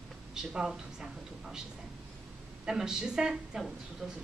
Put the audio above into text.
纸包土山和土包石山。那么石山在我们苏州是。